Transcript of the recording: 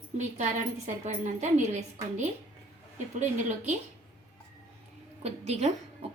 మీ కారానికి సరిపడినంత మీరు వేసుకోండి. ఇప్పుడు ఇందులోకి కొద్దిగా ఒక